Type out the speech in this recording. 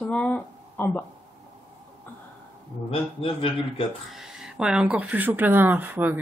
En bas. 29,4. Ouais, encore plus chaud que la dernière fois.